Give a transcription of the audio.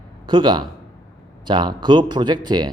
그가 자, 그 프로젝트에.